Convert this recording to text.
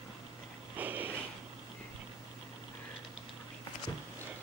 (no speech)